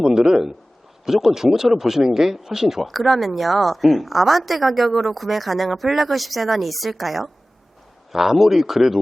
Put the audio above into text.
분들은 무조건 중고차를 보시는 게 훨씬 좋아. 그러면요, 아반떼 가격으로 구매 가능한 플래그십 세단이 있을까요? 아무리 그래도.